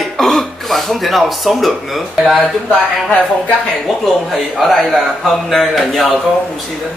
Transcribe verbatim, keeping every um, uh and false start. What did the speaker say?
Các bạn không thể nào sống được nữa. Là chúng ta ăn theo phong cách Hàn Quốc luôn. Thì ở đây là hôm nay là nhờ có Musi đến.